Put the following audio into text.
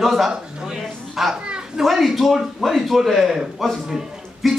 Does that? Yes. When he told, what's his name? Peter.